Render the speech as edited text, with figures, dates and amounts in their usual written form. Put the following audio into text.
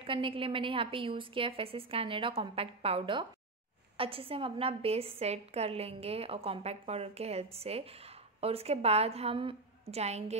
करने के लिए मैंने यहाँ पे यूज़ किया है faces Canada compact powder. अच्छे से हम अपना बेस सेट कर लेंगे और कॉम्पैक्ट पाउडर के हेल्प से, और उसके बाद हम जाएंगे।